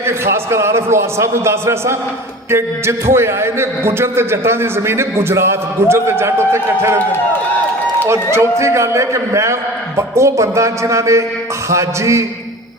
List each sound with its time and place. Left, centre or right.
0.0 s a man's voice: right
8.0 s a man's voice: right